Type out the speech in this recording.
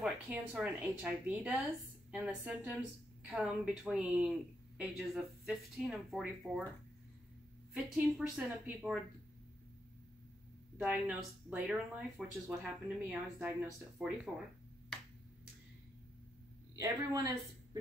What cancer and HIV does, and the symptoms come between ages of 15 and 44. 15% of people are diagnosed later in life, which is what happened to me. I was diagnosed at 44. Everyone is